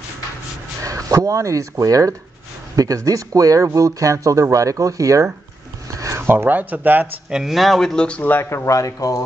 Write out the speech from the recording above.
Quantity squared, because this square will cancel the radical here. All right, so that's, and now it looks like a radical.